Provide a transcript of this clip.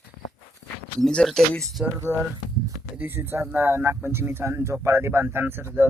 तुम्ही जर त्या दिवशी नागपंचमीचा आणि झोपाळा ते बांधताना जर.